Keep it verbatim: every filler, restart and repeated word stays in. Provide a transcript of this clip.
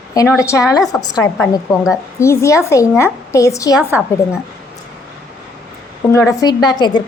என்னோடய சேனலை சப்ஸ்கிரைப் பண்ணிக்கோங்க. ஈஸியாக செய்யுங்க, டேஸ்டியாக சாப்பிடுங்க. உங்களோட ஃபீட்பேக் எதிர்.